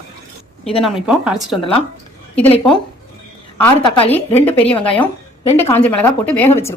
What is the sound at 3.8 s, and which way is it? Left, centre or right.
Speech, centre.